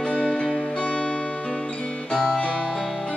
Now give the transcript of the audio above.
(no speech)